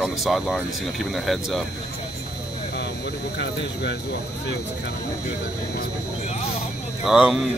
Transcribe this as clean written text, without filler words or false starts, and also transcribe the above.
On the sidelines, keeping their heads up. What kind of things you guys do off the field to kind of build that team?